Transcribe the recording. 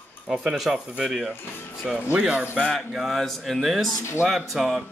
I'll finish off the video. So we are back, guys, and this laptop